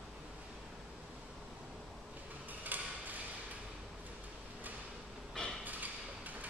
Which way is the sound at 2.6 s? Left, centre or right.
Right.